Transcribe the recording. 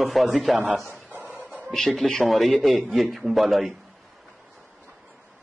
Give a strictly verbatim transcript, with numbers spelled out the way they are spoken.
Monophasic هم هست به شکل شماره A یک اون بالایی.